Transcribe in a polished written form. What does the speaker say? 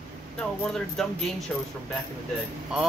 No, one of their dumb game shows from back in the day.